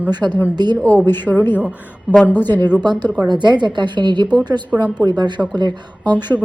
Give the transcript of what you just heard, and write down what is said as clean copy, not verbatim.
অনন্যসাধারণ দিন ও অবিস্মরণীয় বনভোজনে রূপান্তর করা যায়, যা কাশিয়ানী রিপোর্টার্স ফোরাম পরিবার সকলের অংশগ্রহণ।